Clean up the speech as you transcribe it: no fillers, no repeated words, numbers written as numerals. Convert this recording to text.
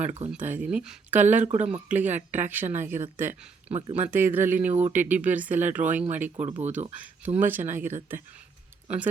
ಮಾಡ್ಕೊತಾ ಇದ್ದೀನಿ. ಕಲರ್ ಕೂಡ ಮಕ್ಕಳಿಗೆ ಅಟ್ರ್ಯಾಕ್ಷನ್ ಆಗಿರುತ್ತೆ. ಮತ್ತು ಇದರಲ್ಲಿ ನೀವು ಟೆಡ್ಡಿ ಬೇರ್ಸ್ ಎಲ್ಲ ಡ್ರಾಯಿಂಗ್ ಮಾಡಿ ಕೊಡ್ಬೋದು, ತುಂಬ ಚೆನ್ನಾಗಿರುತ್ತೆ. ಒಂದ್ಸಲ.